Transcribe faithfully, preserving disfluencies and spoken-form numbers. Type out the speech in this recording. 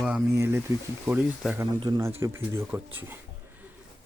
আমি এলে তুই কী করিস দেখানোর জন্য আজকে ভিডিও করছি।